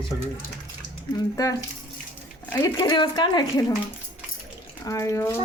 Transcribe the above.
सगळे. तर इतके दिवस का नाही केलं मग? अयो.